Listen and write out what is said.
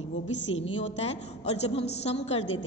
वो भी सेम ही होता है। और जब हम सम कर देते